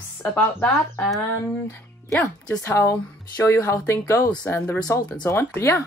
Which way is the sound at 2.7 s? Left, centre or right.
Left.